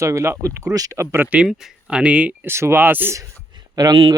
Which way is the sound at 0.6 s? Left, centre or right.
Right.